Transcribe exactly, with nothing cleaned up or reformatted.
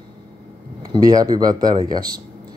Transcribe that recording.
Can be happy about that, I guess.